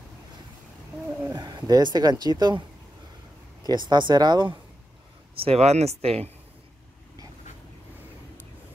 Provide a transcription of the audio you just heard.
De este ganchito que está cerrado se van.